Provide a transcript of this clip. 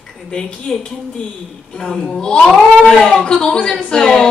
그 내귀에 캔디라고. 네. 그거 너무 재밌어요. 네.